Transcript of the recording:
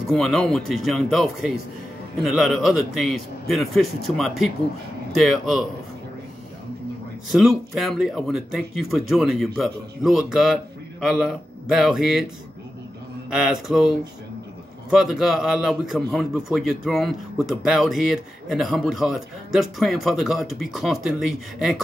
Going on with this Young Dolph case and a lot of other things beneficial to my people thereof. Salute, family. I want to thank you for joining your brother. Lord God, Allah, bow heads, eyes closed. Father God, Allah, we come humbly before your throne with a bowed head and a humbled heart. Thus praying, Father God, to be constantly and